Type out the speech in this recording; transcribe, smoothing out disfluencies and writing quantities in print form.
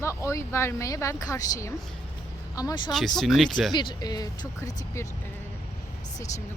Oy vermeye ben karşıyım. Ama şu an Kesinlikle. çok kritik bir seçimdi.